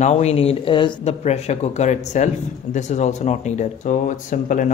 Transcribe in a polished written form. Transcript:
Now we need is the pressure cooker itself. This is also not needed, so it's simple enough.